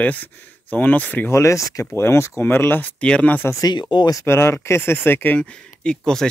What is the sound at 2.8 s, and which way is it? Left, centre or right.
Speech, left.